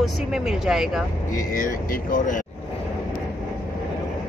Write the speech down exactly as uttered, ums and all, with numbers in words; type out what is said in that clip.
उसी में मिल जाएगा। ये एक और है।